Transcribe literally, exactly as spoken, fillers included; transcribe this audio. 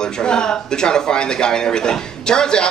They're trying to, they're trying to find the guy and everything. Turns out.